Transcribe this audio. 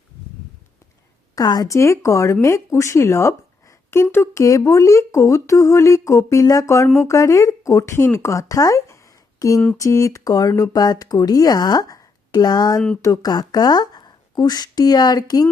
কাজে কর্মে কুশীলব, কিন্তু কেবলই কৌতূহলী কপিলা কর্মকারের কঠিন কথায় কিঞ্চিৎ কর্ণপাত করিয়া ক্লান্ত কাকা কুষ্টিয়ার।